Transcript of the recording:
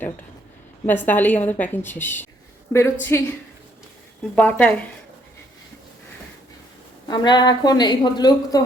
ওটা ব্যাস, তাহলেই আমাদের প্যাকিং শেষ। বেরোচ্ছি বাটায় আমরা এখন। এই ভদ্রলোক তো।